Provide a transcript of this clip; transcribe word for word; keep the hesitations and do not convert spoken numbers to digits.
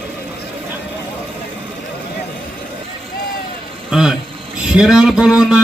Ha, Sherali polvondan.